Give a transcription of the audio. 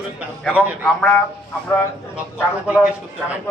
এবং আমরা চারুকলা।